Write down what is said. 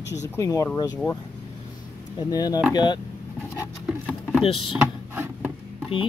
Which is a clean water reservoir. And then I've got this piece.